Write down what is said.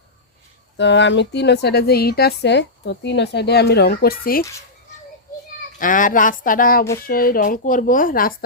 তো আমি তিন সাইডে যে ইট আছে, তো তিন সাইডে আমি রং করছি। আর রাস্তাটা অবশ্যই রং করব। রাস্তা।